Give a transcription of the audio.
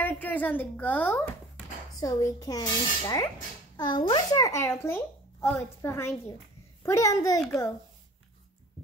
Characters on the go, so we can start. Where's our aeroplane? Oh, it's behind you. Put it on the go.